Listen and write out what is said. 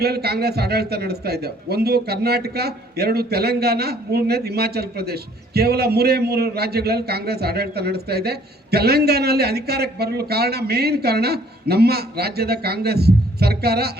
ಕಾಂಗ್ರೆಸ್ ಆಡಳಿತ ನಡೆಸ್ತಾ ಇದೆ. ಒಂದು ಕರ್ನಾಟಕ, ಎರಡು ತೆಲಂಗಾಣ, ಮೂರನೇದು ಹಿಮಾಚಲ್ ಪ್ರದೇಶ್. ಕೇವಲ ಮೂರೇ ಮೂರು ರಾಜ್ಯಗಳಲ್ಲಿ ಕಾಂಗ್ರೆಸ್ ಆಡಳಿತ ನಡೆಸ್ತಾ ಇದೆ. ತೆಲಂಗಾಣದಲ್ಲಿ ಅಧಿಕಾರಕ್ಕೆ ಬರಲು ಕಾರಣ, ಮೇನ್ ಕಾರಣ ನಮ್ಮ ರಾಜ್ಯದ ಕಾಂಗ್ರೆಸ್ ಸರ್ಕಾರ.